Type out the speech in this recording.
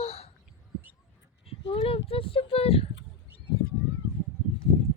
எவ்வளோ பெருசு பாரு.